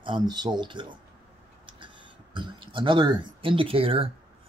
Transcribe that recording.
On the Soltell. Another indicator